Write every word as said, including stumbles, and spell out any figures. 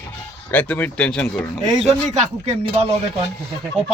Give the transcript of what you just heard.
এই তুমি টেনশন করো না। এই জন্যই কাকু কেমনি ভালো হবে কন। ও।